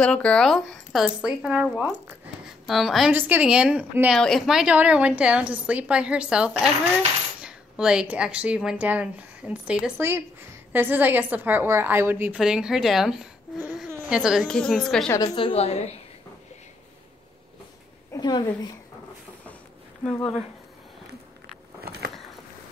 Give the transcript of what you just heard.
Little girl fell asleep on our walk. I'm just getting in. Now, if my daughter went down to sleep by herself ever, like actually went down and stayed asleep, this is, I guess, the part where I would be putting her down instead of kicking Squish out of the glider. Come on, baby. Move over.